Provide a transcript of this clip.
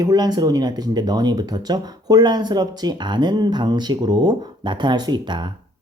혼란스러운이라는 뜻인데 non이 붙었죠. 혼란스럽지 않은 방식으로 나타날 수 있다.